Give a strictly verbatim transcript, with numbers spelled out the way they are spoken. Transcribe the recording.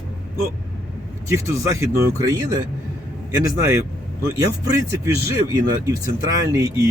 Ну, ті, хто з Західної України, я не знаю, ну, я в принципі жив і на і в центральній, і.